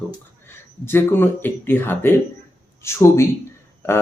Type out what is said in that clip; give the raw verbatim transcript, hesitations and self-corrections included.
হোক, যে কোনো একটি হাতের ছবি।